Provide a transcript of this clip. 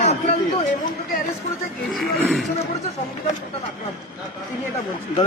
আক্রান্ত, হেমন্তকে অ্যারেস্ট করেছে, কেজরিওয়ালের পিছনে পড়েছে, সংবিধান টোটাল আক্রান্ত, তিনি এটা বলছেন।